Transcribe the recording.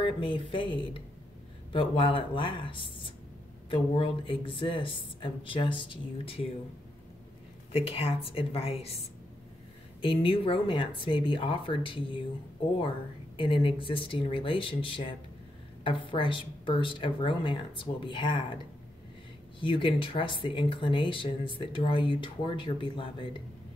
It may fade, but while it lasts, the world exists of just you two. The cat's advice. A new romance may be offered to you, or in an existing relationship, a fresh burst of romance will be had. You can trust the inclinations that draw you toward your beloved.